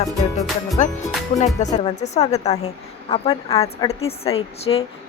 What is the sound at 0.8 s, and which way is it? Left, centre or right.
Speech, left.